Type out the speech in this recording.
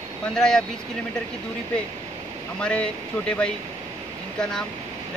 15 या 20 किलोमीटर की दूरी पे हमारे छोटे भाई, जिनका नाम।